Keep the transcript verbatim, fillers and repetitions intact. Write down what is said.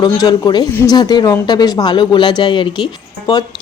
গরম জল করে, যাতে রংটা বেশ ভালো গোলা যায় আর কি। তারপর।